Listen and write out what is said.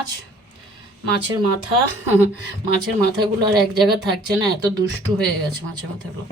মাছের মাথা, মাছের মাথাগুলো আর এক জায়গায় থাকছে না, এত দুষ্টু হয়ে গেছে মাছের মাথাগুলো।